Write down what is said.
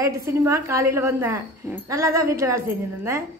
Night cinema, காலையில் வந்தேன். நல்லா தான் வீட்டில் வேலை செஞ்சுட்டு இருந்தேன்.